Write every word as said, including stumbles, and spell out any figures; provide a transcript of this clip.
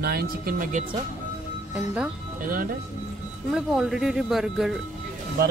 Nine chicken nuggets. എന്താ? ഏതാണ്ട്? നമ്മളിപ്പോൾ ഓൾറെഡി ഒരു ബർഗർ.